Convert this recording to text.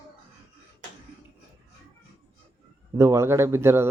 ಇದು ಒಳಗಡೆ ಬಿದ್ದಿರೋದು.